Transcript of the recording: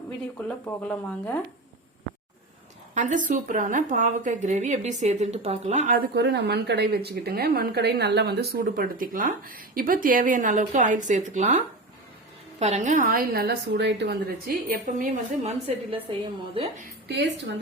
வீடியோக்குள்ளே போகலாம் வாங்க. அந்த சூப்பரான பாவக்காய் கிரேவி எப்படி சேர்த்துட்டு பார்க்கலாம். அதுக்கு ஒரு நான் மண்கடை வச்சுக்கிட்டுங்க. மண்கடை நல்லா வந்து சூடுபடுத்திக்கலாம். இப்போ தேவையான அளவுக்கு ஆயில் சேர்த்துக்கலாம். பாருங்க, ஆயில் நல்லா சூடாயிட்டு வந்துருச்சு. எப்பவுமே வந்து மண் சட்டியில செய்யும் போது டேஸ்ட் வந்து